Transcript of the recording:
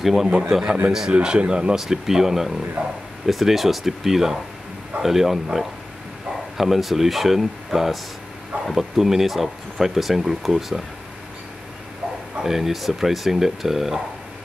Give one bottle Hartmann solution, not sleepy one. Yesterday she was sleepy early on, right? Hartmann solution plus about 2 minutes of 5% glucose. And it's surprising that.